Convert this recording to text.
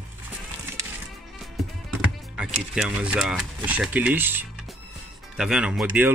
Aqui temos o checklist. Tá vendo? Modelo.